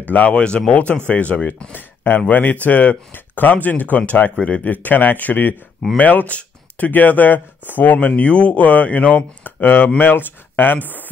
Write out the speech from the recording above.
Lava is a molten phase of it. And when it comes into contact with it, it can actually melt together, form a new, melt, and